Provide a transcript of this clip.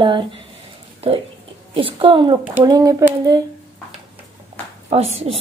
तो इसको हम लोग खोलेंगे पहले और।